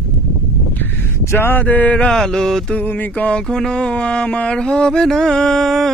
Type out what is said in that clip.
চাঁদের আলো তুমি কখনো আমার হবে না।